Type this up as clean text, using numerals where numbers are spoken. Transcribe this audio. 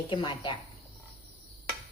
മാറ്റാം.